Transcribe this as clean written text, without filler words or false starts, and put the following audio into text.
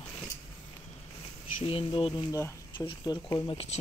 Şu yeni doğduğunda çocukları koymak için.